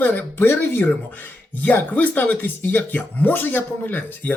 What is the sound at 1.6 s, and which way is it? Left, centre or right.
Speech, left.